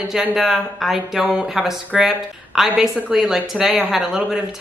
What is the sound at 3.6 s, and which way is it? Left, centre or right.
Speech, right.